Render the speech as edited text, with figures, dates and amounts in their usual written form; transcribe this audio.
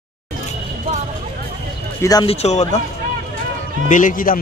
কি দাম দিচ্ছ বাবা? বেলের কি দাম?